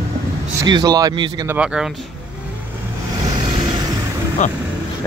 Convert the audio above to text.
Excuse the live music in the background. Huh.